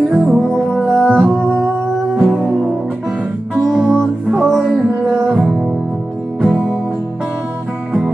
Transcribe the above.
You I wanna fall in love.